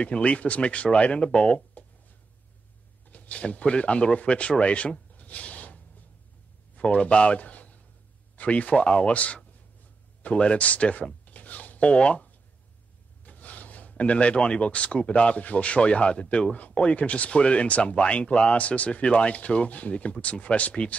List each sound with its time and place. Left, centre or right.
0.0 s speech: left
3.1 s a man's voice: left
13.2 s a sound: left
14.1 s speech: left